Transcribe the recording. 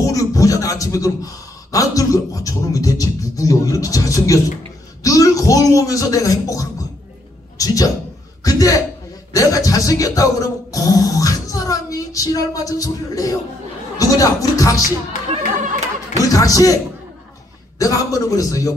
거울을 보잖아 아침에. 그럼 난 늘 저놈이 대체 누구요? 이렇게 잘생겼어. 늘 거울 보면서 내가 행복한 거야. 진짜. 근데 내가 잘생겼다고 그러면 꼭 한 사람이 지랄 맞은 소리를 해요. 누구냐? 우리 각시. 우리 각시. 내가 한 번은 그랬어요.